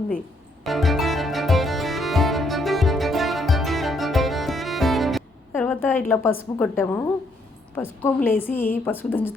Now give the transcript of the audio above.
తర్వాత ఇట్లా పసుపు కొట్టాము. పసుపు కొమ్ములు వేసి పసుపు దంచుతాము.